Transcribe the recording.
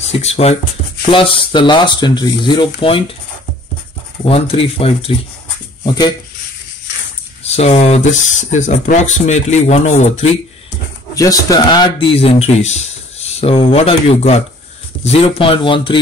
65 plus the last entry 0.1353. Okay, so this is approximately 1 over 3. Just to add these entries. So what have you got? 0.13.